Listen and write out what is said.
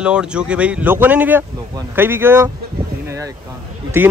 Load जो कि भाई लोकवन है नहीं भैया? लोकवन। कई भी क्यों? 3051।